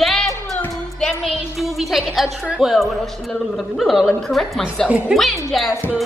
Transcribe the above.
Jazz lose, that means you will be taking a trip. Well, let me correct myself. When Jazz lose,